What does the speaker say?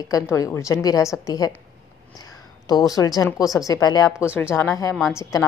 लेकर थोड़ी उलझन भी रह सकती है, तो उस उलझन को सबसे पहले आपको सुलझाना है। मानसिक तनाव।